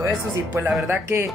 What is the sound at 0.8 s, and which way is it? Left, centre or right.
Speech, right.